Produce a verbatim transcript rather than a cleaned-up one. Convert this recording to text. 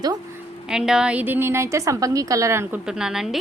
And ఇది నేనైతే సంపంగి కలర్ అనుకుంటున్నానండి.